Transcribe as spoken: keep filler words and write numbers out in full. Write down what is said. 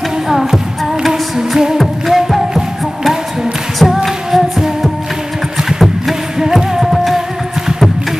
爱不是绝对，空白却成了罪。每个人。